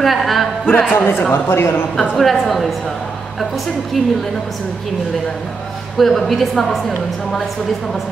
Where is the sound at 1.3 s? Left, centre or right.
Left.